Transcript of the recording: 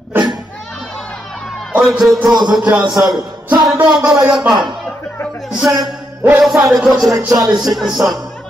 100,000 can't solve it. Charlie, don't go like that, man. See, where you find the country like Charlie sing the song?